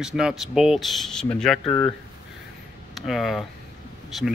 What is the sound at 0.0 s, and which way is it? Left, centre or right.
Speech, centre.